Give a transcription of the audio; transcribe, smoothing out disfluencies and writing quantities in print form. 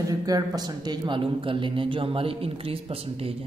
Required percentage मालूम कर लेने हैं जो हमारी इंक्रीज परसेंटेज है।